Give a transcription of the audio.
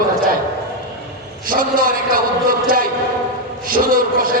চাই, সুন্দর একটা উদ্যোগ চাই, সুদূর প্রসারী।